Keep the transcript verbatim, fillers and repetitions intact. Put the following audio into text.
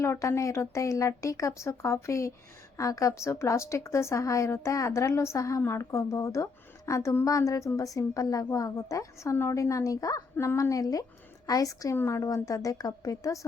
ಲೋಟನೇ ಇರುತ್ತೆ, ಇಲ್ಲ tea cups, coffee cups ಪ್ಲಾಸ್ಟಿಕ್ದು ಸಹ ಇರುತ್ತೆ, ಅದರಲ್ಲೂ ಸಹ ಮಾಡ್ಕೋಬೋದು. ತುಂಬ ಅಂದರೆ ತುಂಬ ಸಿಂಪಲ್ಲಾಗೂ ಆಗುತ್ತೆ. ಸೊ ನೋಡಿ, ನಾನೀಗ ನಮ್ಮನೆಯಲ್ಲಿ ಐಸ್ ಕ್ರೀಮ್ ಮಾಡುವಂಥದ್ದೇ ಕಪ್ಪಿತ್ತು. ಸೊ.